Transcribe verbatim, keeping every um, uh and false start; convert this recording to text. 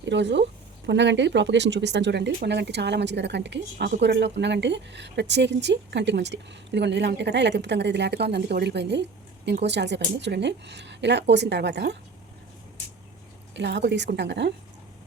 ఈరోజు పొన్నగంటి ప్రాపగేషన్ చూపిస్తాను చూడండి. పొన్నగంటి చాలా మంచిది కదా కంటికి. ఆకుకూరల్లో పొన్నగంటి ప్రత్యేకించి కంటికి మంచిది. ఇదిగోండి, ఇలా ఉంటాయి కదా, ఇలా తెంపుతాం కదా, ఇది లేతగా ఉంది అందుకే వడిలిపోయింది. నేను కోసి చాలాసేపు అయింది చూడండి. ఇలా కోసిన తర్వాత ఇలా ఆకులు తీసుకుంటాం కదా.